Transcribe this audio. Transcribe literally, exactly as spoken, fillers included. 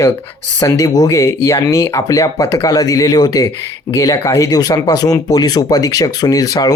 संदीप घुगे यांनी आपल्या पथकाला दिलेले होते. गेल्या काही दिवसांपासून पोलीस उपअधीक्षक सुनील साळू.